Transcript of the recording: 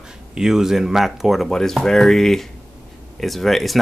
using MacPortable, but it's not